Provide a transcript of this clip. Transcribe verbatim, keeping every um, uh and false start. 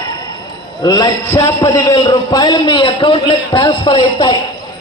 లక్ష పదివేల రూపాయలు మీ అకౌంట్లోకి ట్రాన్స్ఫర్ అవుతాయి.